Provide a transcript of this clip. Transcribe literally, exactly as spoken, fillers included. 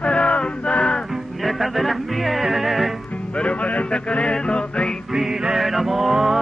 Ronda, néctar de las mieles, pero con el secreto que inspira el amor.